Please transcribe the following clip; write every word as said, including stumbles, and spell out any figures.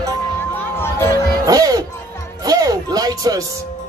Whoa, whoa, lighters.